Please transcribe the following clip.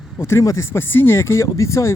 Отримати спасіння, яке я обіцяю.